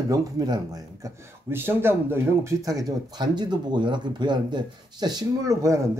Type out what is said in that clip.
명품이라는 거예요. 그러니까 우리 시청자분들 이런 거 비슷하게 저 반지도 보고 여러 개 보여야 하는데 진짜 실물로 보여야 하는데.